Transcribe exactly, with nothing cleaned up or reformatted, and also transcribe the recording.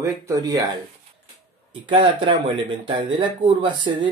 Vectorial y cada tramo elemental de la curva se